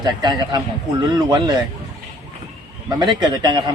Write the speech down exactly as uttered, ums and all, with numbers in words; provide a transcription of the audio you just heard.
จากการกระทำของคุณล้วนๆเลย มันไม่ได้เกิดจากการกระทำ